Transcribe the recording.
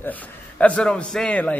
That's what I'm saying. Like.